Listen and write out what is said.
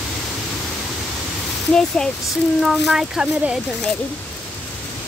Neyse, şimdi normal kameraya dönelim.